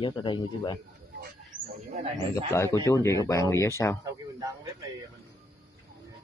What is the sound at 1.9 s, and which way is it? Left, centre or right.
Speech, right.